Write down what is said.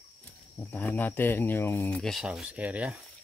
Puntahan natin yung guest house area.